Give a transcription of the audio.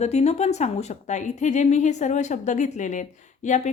पद्धतीनं पण सांगू शकता. इथे जे मी हे सर्व शब्द घेतलेले आहेत, यापैकी.